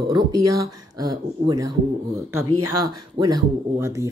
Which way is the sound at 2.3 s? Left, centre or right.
Right.